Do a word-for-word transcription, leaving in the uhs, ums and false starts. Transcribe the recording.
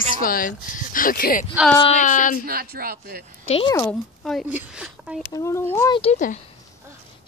It's fine. Okay. Just make sure to not drop it. Damn. I, I, I don't know why I did that.